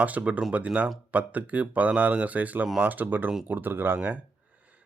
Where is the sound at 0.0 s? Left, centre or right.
Right.